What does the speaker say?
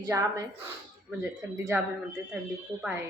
जाम आहे, म्हणजे थंडी जाम आहे म्हणते, थंडी खूप आहे.